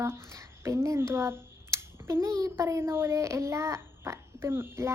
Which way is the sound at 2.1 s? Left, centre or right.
Right.